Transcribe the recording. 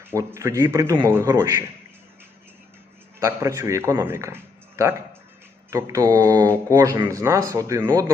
От тоді і придумали гроші. Так працює економіка. Так? Тобто кожен з нас один одному.